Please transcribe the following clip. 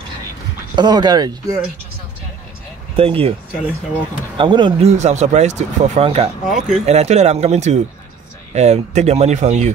Osofo Courage. Yeah. Thank you. Charlie, you're welcome. I'm going to do some surprise for Franca. Oh, okay. And I told her I'm coming to take the money from you.